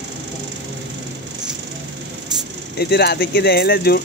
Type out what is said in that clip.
Íte ratikká dehéle